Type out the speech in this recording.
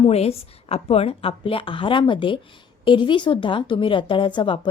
मुळेच आपण आपल्या आहारामध्ये एरवीसुद्धा तुम्ही रताळ्याचा वापर.